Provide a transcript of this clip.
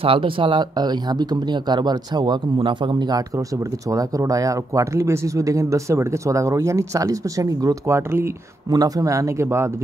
साल दर साल यहाँ भी कंपनी का कारोबार अच्छा हुआ कि मुनाफा कंपनी का 8 करोड़ से बढ़कर 14 करोड़ आया और क्वार्टरली बेसिस पे देखें 10 से बढ़कर 14 करोड़, यानी 40% की ग्रोथ क्वार्टरली मुनाफे में आने के बाद भी।